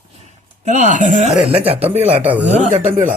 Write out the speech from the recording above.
അതെല്ലാം ചട്ടമ്പികളാട്ടാ, വെറും ചട്ടമ്പികളാ.